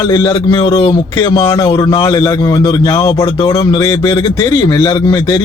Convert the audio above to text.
எல்லாருக்குமே ஒரு முக்கியமான ஒரு நாள், எல்லாருக்குமே வந்து ஒரு ஞாபகப்படுத்தணும். நிறைய பேருக்கு தெரியும், எல்லாருக்குமே தெரியும்.